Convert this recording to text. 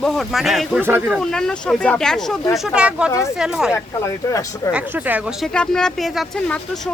বহর মানে এগুলো কিন্তু অন্যান্য শপে 150-200 টাকা গজের সেল হয়। এক কালার, এটা 100 টাকা। 100 টাকা গজ, সেটা আপনারা পেয়ে যাচ্ছেন মাত্র।